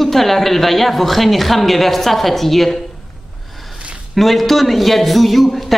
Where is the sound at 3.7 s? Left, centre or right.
Centre.